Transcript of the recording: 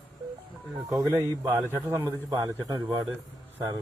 കോകില, ഈ ബാലച്ചേട്ടനെ സംബന്ധിച്ച് ബാലച്ചേട്ടൻ ഒരുപാട് സാർ.